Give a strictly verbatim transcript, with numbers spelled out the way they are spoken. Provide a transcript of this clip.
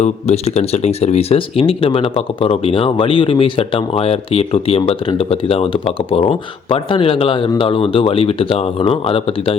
Best consulting services. இன்றைக்கி நம்ம என்ன பார்க்க போகிறோம் அப்படின்னா, வலியுரிமை சட்டம் ஆயிரத்தி எட்நூற்றி எண்பத்தி ரெண்டு பற்றி தான் வந்து பார்க்க போகிறோம். பட்டா நிலங்களாக இருந்தாலும் வந்து வழி விட்டு தான் ஆகணும். அதை பற்றி தான்.